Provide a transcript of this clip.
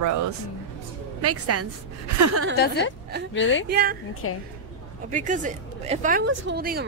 Rose. Makes sense. Does it? Really? Yeah. Okay. Because if I was holding a